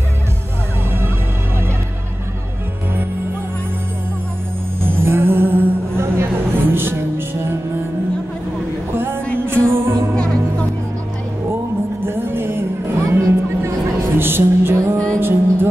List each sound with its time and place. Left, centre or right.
4.8 s music: right
8.9 s music: right
12.0 s music: right